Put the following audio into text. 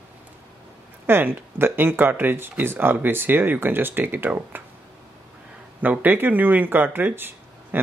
And the ink cartridge is always here, you can just take it out. Now take your new ink cartridge and